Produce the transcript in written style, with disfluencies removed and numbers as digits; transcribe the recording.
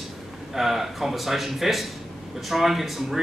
Conversation Fest, but try and get some